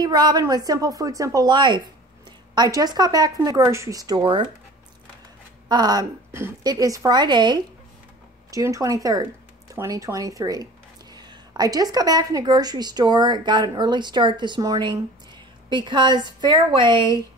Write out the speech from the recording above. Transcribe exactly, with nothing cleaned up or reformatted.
Robin with Simple Food, Simple Life. I just got back from the grocery store. Um, it is Friday, June twenty-third, twenty twenty-three. I just got back from the grocery store, got an early start this morning because Fareway